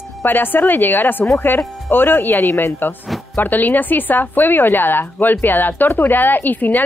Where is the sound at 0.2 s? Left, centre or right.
Left.